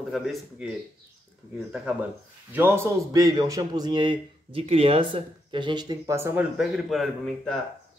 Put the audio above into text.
Cabeça porque tá acabando. Johnson's Baby é um shampoozinho aí de criança que a gente tem que passar. Mas pega aquele pano ali pra mim que tá.